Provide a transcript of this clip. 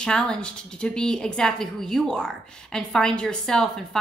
Challenged to be exactly who you are and find yourself and